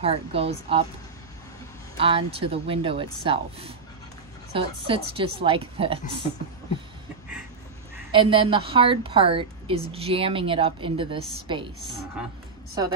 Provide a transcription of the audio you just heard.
Part goes up onto the window itself. So it sits just like this. And then the hard part is jamming it up into this space. So